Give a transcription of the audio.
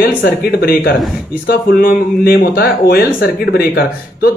Circuit breaker. इसका full name होता है oil circuit breaker. तो